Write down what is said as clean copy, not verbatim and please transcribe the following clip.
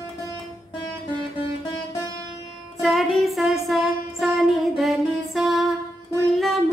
సరి స స స ని ద ని సా.